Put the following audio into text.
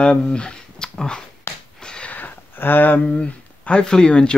Hopefully you enjoy.